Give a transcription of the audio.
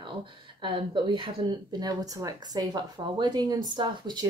But we haven't been able to like save up for our wedding and stuff, which